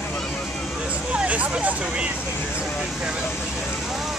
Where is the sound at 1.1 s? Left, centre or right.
Right.